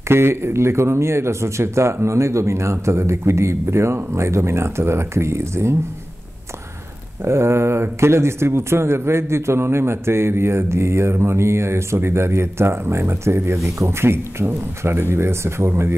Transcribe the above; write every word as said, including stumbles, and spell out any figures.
Che l'economia e la società non è dominata dall'equilibrio, ma è dominata dalla crisi, eh, che la distribuzione del reddito non è materia di armonia e solidarietà, ma è materia di conflitto fra le diverse forme di